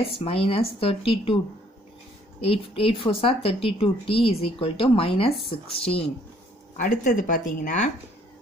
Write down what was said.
S minus 32 8 8 4 are 32 t is equal to minus 16. அடுத்தது பார்த்தீங்கன்னா,